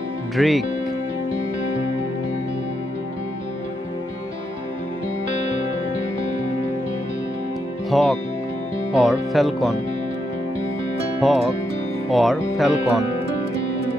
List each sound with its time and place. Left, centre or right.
0.4 s speech: centre
7.9 s music: centre
8.9 s speech: centre
11.2 s speech: centre